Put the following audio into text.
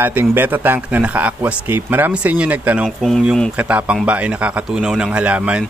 Ating betta tank na naka-aquascape. Marami sa inyo nagtanong kung yung ketapang ba ay nakakatunaw ng halaman.